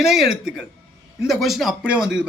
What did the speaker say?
இணை எழுத்துக்கள். இந்த கொஸ்டின் அப்படியே வந்து.